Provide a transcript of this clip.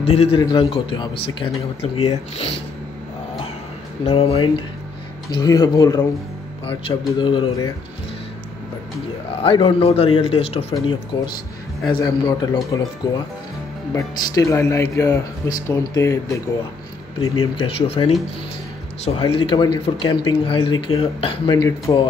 धीरे धीरे ड्रंक होते हो आप, इससे कहने का मतलब ये है। नेवर माइंड, जो भी मैं बोल रहा हूँ, पांच शब्द इधर उधर हो रहे हैं। But I don't know the real taste of feni, of course, as I am not a local of Goa, but still I like Visconde de Goa premium cashew feni. So highly recommended for camping, highly recommended for